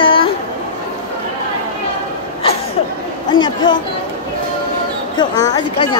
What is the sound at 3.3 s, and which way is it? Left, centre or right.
Speech, centre.